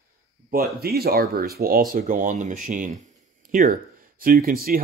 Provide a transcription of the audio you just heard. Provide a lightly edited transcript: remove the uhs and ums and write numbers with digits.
But these arbors will also go on the machine here. So you can see